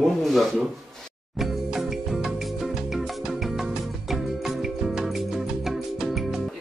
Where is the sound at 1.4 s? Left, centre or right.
Centre.